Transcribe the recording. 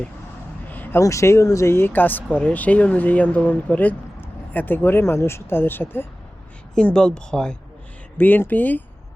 এবং সেই অনুযায়ী কাজ করে, সেই অনুযায়ী আন্দোলন করে, এতে করে মানুষ তাদের সাথে ইনভলভ হয়। বিএনপি।